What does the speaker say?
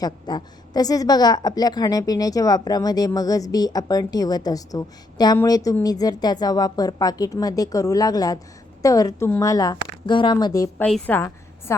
शकता. तसेच बघा, आपल्या खाण्यापिण्याच्या वापरामध्ये मगजबी आपण ठेवत असतो, त्यामुळे तुम्ही जर त्याचा वापर पाकिटमध्ये करू लागलात तर तुम्हाला घरामध्ये पैसा.